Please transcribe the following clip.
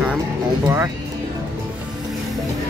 Time, home bar.